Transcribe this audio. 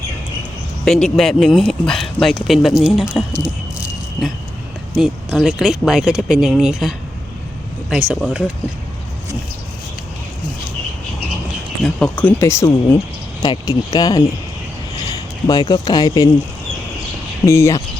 เป็นอีกแบบหนึ่งนี่ใบจะเป็นแบบนี้นะคะนี่ นะ นี่ตอนเล็กๆใบก็จะเป็นอย่างนี้ค่ะ ใบสับปะรดนะ พอขึ้นไปสูงแตกกิ่งก้านเนี่ย ใบก็กลายเป็น มีหยัก